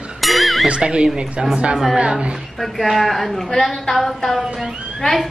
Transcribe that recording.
Mas tahimik, sama-sama, maingay. Pagka ano. Wala nang tawag-tawag na rice.